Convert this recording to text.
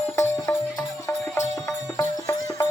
(no speech)